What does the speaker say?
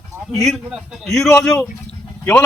ఈరోజు.